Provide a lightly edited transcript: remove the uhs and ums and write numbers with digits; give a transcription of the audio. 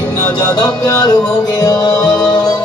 इतना ज्यादा प्यार हो गया।